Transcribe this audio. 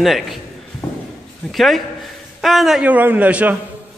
Neck. Okay? And at your own leisure,